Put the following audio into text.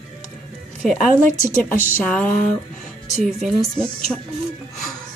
Okay, I would like to give a shout out to Venus Smith.